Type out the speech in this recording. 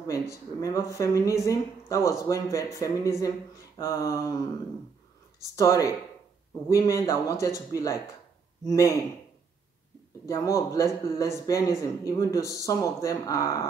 Movement. Remember feminism? That was when feminism started. Women that wanted to be like men. They are more of lesbianism, even though some of them are.